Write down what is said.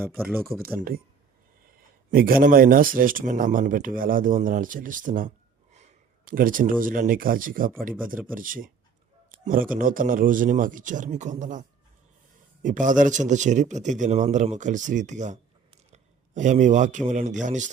పరలోకపు తండ్రి, మీ ఘనమైన శ్రేష్టమైన నామాన్ని బట్టి వేలాది వందనాలు చెల్లిస్తున్నాం. గడిచిన రోజులన్నీ కాచి కాపాడి భద్రపరిచి మరొక నూతన రోజుని మాకు ఇచ్చారు. మీకు వందనాలు. మీ పాదాల చెంత చేరి ప్రతిదినం అందరము కలిసి రీతిగా అయ్యా మీ వాక్యములను ధ్యానిస్తూ.